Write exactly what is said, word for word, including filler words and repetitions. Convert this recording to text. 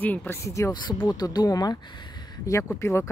День просидела в субботу дома. Я купила